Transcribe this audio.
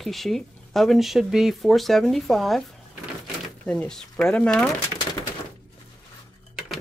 Sheet. Oven should be 475. Then you spread them out.